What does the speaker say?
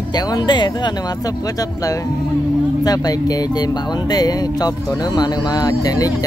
Chẳng vấn đề thôi, nó mà sắp có chấp lời. Sao phải kể chuyện bảo vấn đề cho của nó mà chẳng đi.